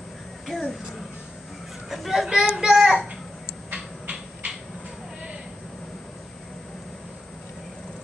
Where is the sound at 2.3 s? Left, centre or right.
Centre.